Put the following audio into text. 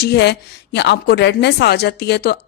है या आपको रेडनेस आ जाती है तो।